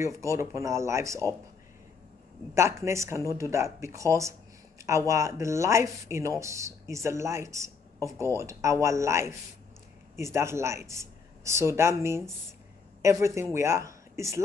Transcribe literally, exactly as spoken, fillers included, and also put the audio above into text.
Of God upon our lives up. Darkness cannot do that because our the life in us is the light of God. Our life is that light. So that means everything we are is light.